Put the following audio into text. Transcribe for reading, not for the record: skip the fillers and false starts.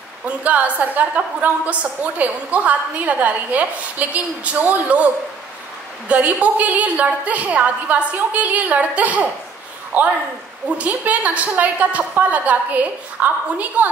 उनका सरकार का पूरा उनको सपोर्ट है, उनको हाथ नहीं लगा रही है। लेकिन जो लोग गरीबों के लिए लड़ते हैं, आदिवासियों के लिए लड़ते हैं, और उन्हीं पे नक्सलाइट का थप्पा लगा के आप उन्हीं को।